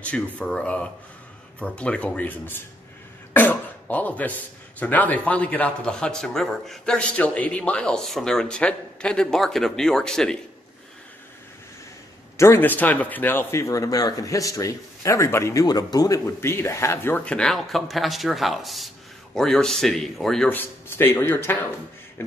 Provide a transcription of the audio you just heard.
Too for political reasons. All of this. So now they finally get out to the Hudson River. They're still 80 miles from their intended market of New York City. During this time of canal fever in American history, everybody knew what a boon it would be to have your canal come past your house, or your city, or your state, or your town.